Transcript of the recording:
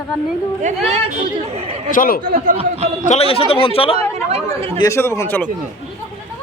চলো চলো, এসে তো বোন, চলো এসে তো বোন, চলো।